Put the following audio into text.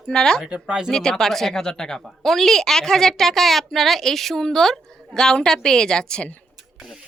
আপনারা আর এটার প্রাইস নিতে পারছেন। 1000 টাকা আপা। অনলি 1000 টাকায় আপনারা এই সুন্দর গাউনটা পেয়ে যাচ্ছেন।